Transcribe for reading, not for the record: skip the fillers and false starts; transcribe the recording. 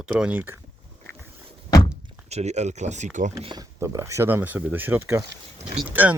Tronic, czyli El Clasico. Dobra, wsiadamy sobie do środka i ten